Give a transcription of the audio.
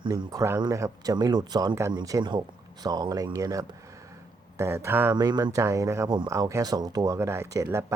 1 ครั้งนะครับ จะไม่หลุดซ้อนกันอย่างเช่น 6 2 อะไรเงี้ยนะครับ แต่ถ้าไม่มั่นใจนะครับผมเอาแค่ 2 ตัวก็ได้ 7 และ